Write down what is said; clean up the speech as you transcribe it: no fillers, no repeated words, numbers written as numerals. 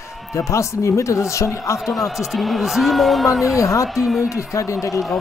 Der passt in die Mitte, das ist schon die 88. Minute. Simon Mané hat die Möglichkeit, den Deckel drauf.